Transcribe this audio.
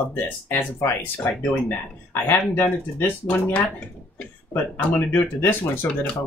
Of this as a vise by doing that. I haven't done it to this one yet, but I'm going to do it to this one so that if I